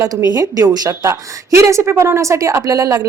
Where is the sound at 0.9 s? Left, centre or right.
Right.